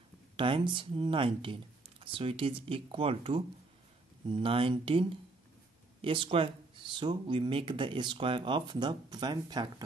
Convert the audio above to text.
times 19. So it is equal to 19 square. So we make the square of the prime factor.